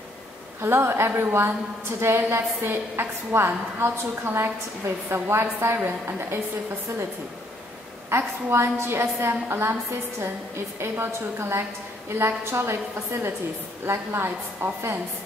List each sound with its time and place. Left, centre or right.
0.6 s a woman's voice: right
8.1 s a woman's voice: right
10.8 s a woman's voice: right
13.8 s a woman's voice: right